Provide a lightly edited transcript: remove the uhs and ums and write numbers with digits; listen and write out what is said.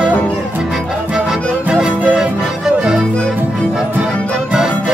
Abandonaste mi corazón, abandonaste.